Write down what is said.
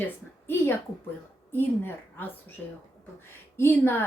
Чесно, і я купила, і не раз уже його купила. І на